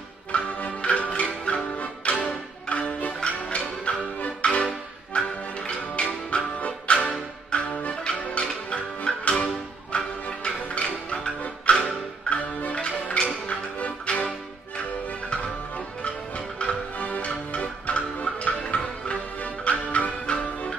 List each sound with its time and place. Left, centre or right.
0.3 s music: left
16.0 s music: left